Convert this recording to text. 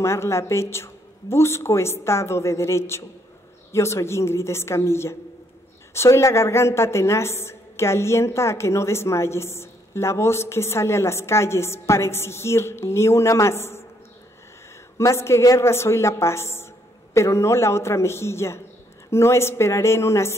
Tomarla a pecho, busco Estado de Derecho. Yo soy Ingrid Escamilla. Soy la garganta tenaz que alienta a que no desmayes, la voz que sale a las calles para exigir ni una más. Más que guerra soy la paz, pero no la otra mejilla. No esperaré en una